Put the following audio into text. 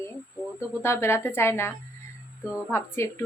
ও তো কোথাও বেড়াতে চায় না, তো ভাবছি একটু।